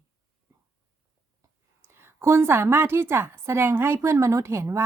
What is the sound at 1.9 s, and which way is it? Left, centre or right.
A woman's voice, right.